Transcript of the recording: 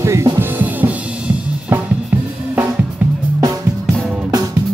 Peace.